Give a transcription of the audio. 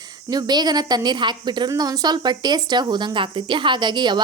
ನೀವು ಬೇಗನೆ ತಣ್ಣೀರು ಹಾಕಿಬಿಟ್ರೆ ಒಂದು ಸ್ವಲ್ಪ ಟೇಸ್ಟ್ ಹೋದಂಗೆ ಆಗ್ತೈತಿ. ಹಾಗಾಗಿ ಯಾವಾಗ.